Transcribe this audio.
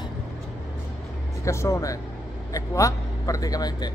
Il cassone è qua, praticamente.